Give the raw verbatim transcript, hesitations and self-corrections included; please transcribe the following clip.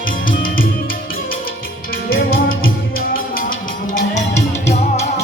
એવા દુખિયાના દુખડા.